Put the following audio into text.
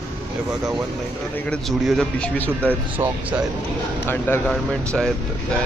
हे बघा, 190. इकडे झुडिओच्या पिशवीसुद्धा आहेत, सॉक्स आहेत, अंडर गार्मेंट्स आहेत.